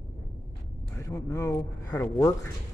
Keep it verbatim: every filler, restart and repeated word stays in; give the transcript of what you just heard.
I don't know how to work.